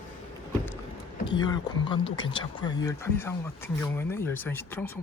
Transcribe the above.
2열 공간도 괜찮고요. 2열 편의상 같은 경우에는 열선 시트랑.